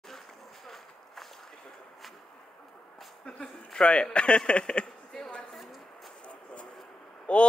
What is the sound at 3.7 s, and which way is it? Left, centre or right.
A man's voice, left.